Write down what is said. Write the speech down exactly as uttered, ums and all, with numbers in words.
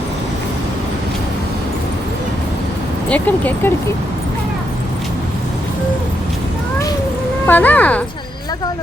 ఎక్కడికి ఎక్కడికి పదా. చల్లగా.